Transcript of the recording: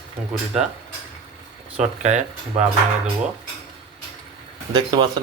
গুটিটা চটকায় বা ভেঙে দেবো। দেখতে পাচ্ছেন।